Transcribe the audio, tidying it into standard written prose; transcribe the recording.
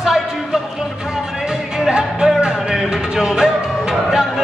Sight, two couples going to promenade, get a halfway around here with Joe down the